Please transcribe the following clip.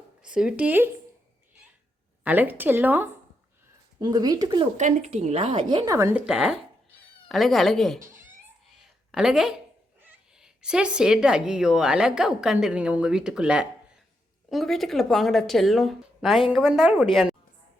Sweetie, அழகு செல்லம், உங்கள் வீட்டுக்குள்ளே உட்காந்துக்கிட்டீங்களா? ஏன் நான் வந்துட்டேன்? அழகு அழகு அழகே, சரி சரி. ஐயோ, அழகாக உட்காந்துருந்தீங்க உங்கள் வீட்டுக்குள்ளே. உங்கள் வீட்டுக்குள்ளே போங்கடா செல்லம். நான் எங்கே வந்தாலும் ஒடியாந்து.